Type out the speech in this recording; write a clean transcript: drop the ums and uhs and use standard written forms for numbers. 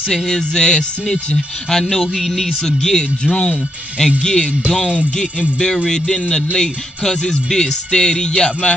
Said his ass snitching. I know he needs to get drawn and get gone, getting buried in the lake. Cause his bitch steady out my.